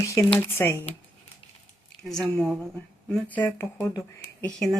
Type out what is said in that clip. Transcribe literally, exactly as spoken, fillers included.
Ехінацеї замовили. Ну, це, походу, ехінацея.